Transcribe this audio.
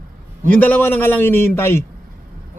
Yung dalawa na nga lang hinihintay.